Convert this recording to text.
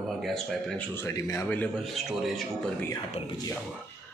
Gas pipeline society में available, storage ऊपर भी यहाँ पर भी दिया हुआ।